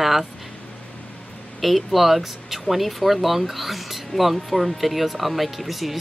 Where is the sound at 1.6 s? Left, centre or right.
Centre.